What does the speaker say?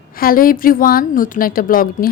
Hello everyone, নতুন একটা blog নিয়ে।